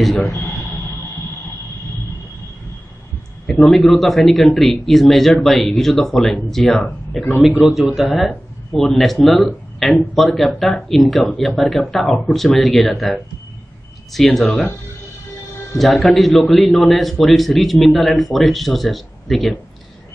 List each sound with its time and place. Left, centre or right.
0.0 s a man's voice: centre
3.4 s a man's voice: centre
14.1 s a man's voice: centre
15.8 s a man's voice: centre